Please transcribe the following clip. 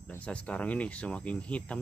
Dan saya sekarang ini semakin hitam.